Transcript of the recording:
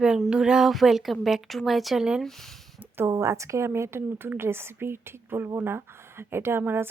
বন্ধুরা, welcome back to my channel. তো আজকে আমি একটা নতুন রেসিপি, ঠিক বলবো না, এটা আমার।